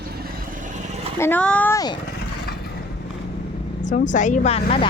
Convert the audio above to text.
แม่น้อย สงสัยอยู่บ้านมาดาม